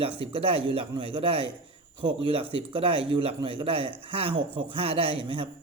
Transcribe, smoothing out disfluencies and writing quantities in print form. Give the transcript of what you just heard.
หลัก10ก็ได้อยู่หลักหน่วยก็ได้6อยู่หลัก10ก็ได้อยู่หลักหน่วยก็ได้5 6 6 5ได้เห็นไหมครับ